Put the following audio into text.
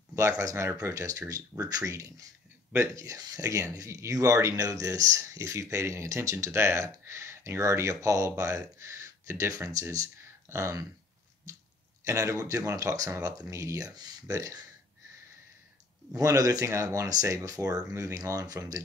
Black Lives Matter protesters retreating. But again, if you already know this, if you've paid any attention to that, and you're already appalled by the differences, and I did want to talk some about the media, but one other thing I want to say before moving on from the